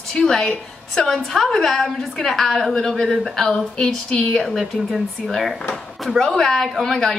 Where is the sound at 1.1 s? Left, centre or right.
Centre.